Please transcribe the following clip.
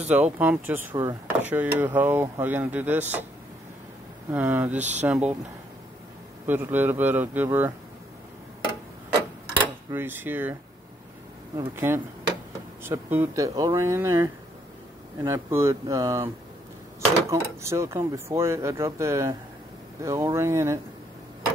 Is the old pump just to show you how I'm gonna do this. Disassembled. Put a little bit of goober of grease here, lubricant. So I put the O-ring in there, and I put silicone before it. I dropped the O-ring in it.